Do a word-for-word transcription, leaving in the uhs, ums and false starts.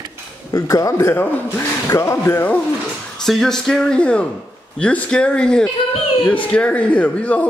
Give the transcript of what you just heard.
Calm down. Calm down. See, you're scaring him. You're scaring him. Come here. You're scaring him. He's all.